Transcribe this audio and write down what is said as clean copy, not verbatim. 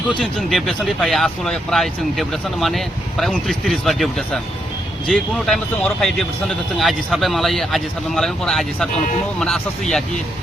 Chwng deputation ri phai asole prai chwng deputation mane prai 29-30 bar deputation. Je kono time chwng oro phai deputation chwng IG sir bai malai, IG sir bai malai pore IG sir kono mane asas ya ki।